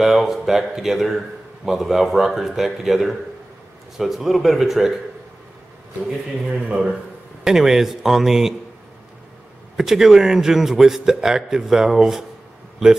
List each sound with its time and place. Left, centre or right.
0.0 s a man's voice: centre
6.5 s a man's voice: centre
7.4 s a man's voice: centre
9.8 s a man's voice: centre